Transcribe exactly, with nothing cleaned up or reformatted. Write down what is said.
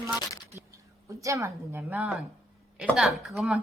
어째 만드냐면 일단 그것만.